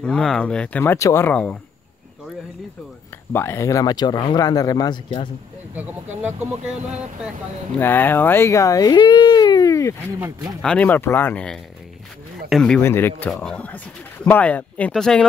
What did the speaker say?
No, hombre, este machorro. Todavía es liso, güey. Vaya, es la machorra, son grandes remanses que hacen. Como que no se pesca. Oiga, ahí. Animal Planet. Animal Planet. En vivo, en directo. Vaya, entonces en el